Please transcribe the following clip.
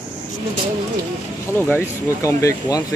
Hello guys, welcome back once.